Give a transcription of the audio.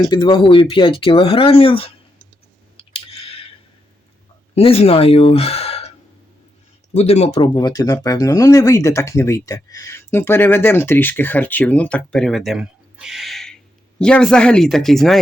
Під вагою 5 кілограмів. Не знаю. Будемо пробувати, напевно. Ну, не вийде, так не вийде. Ну, переведемо трішки харчів, ну так переведемо. Я взагалі такий, знаєте.